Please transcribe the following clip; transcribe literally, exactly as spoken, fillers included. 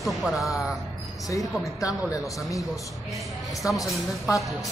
Para seguir comentándole a los amigos, estamos en el mes patrio.